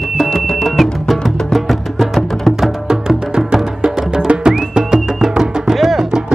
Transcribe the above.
Yeah.